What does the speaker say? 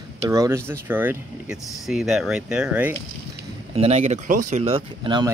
The rotor's destroyed. You can see that right there, right? And then I get a closer look and I'm like,